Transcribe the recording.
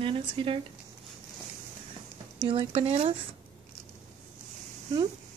Banana, sweetheart? You like bananas? Hmm?